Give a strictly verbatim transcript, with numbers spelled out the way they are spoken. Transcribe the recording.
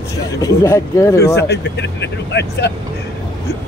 Is that good or what? I better than myself.